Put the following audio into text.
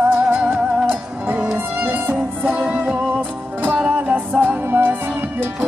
Es presencia de Dios para las almas y el